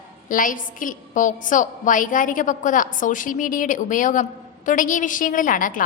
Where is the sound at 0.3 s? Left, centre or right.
Left.